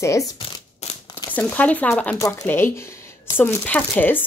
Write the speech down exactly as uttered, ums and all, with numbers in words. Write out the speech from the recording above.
Some cauliflower and broccoli, some peppers.